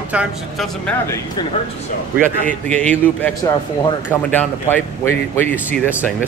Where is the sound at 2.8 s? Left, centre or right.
Centre.